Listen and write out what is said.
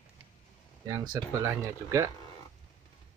Yang sebelahnya juga.